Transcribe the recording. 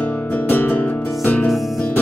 6.